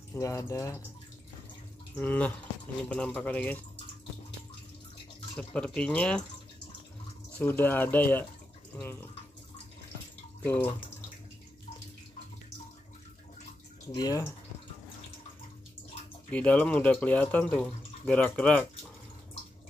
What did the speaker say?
Nggak ada. Nah, ini penampakannya guys. Sepertinya sudah ada ya. Tuh dia di dalam udah kelihatan tuh gerak-gerak.